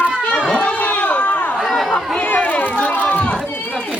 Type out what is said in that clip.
어?